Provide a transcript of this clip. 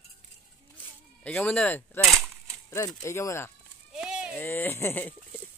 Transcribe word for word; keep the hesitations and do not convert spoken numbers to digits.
Ikaw muna, Ren. Ren. Ren, ikaw muna. Eh.